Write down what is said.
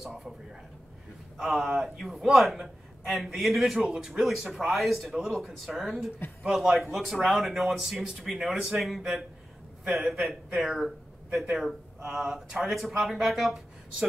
Off over your head. You have won, and the individual looks really surprised and a little concerned, but like looks around and no one seems to be noticing that their targets are popping back up. So.